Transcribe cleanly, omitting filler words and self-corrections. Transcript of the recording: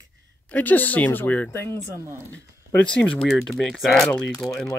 It just seems weird. Things in them. But it seems weird to make that illegal and